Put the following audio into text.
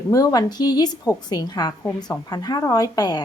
เมื่อวันที่ 26 สิงหาคม 2508